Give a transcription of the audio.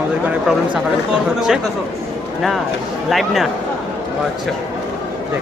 আমাদেরকে অনেক problem suffer করতে হচ্ছে। না, লাইভ না। আচ্ছা।